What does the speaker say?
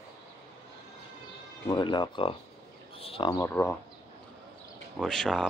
वो इलाका सामर्रा व शाह।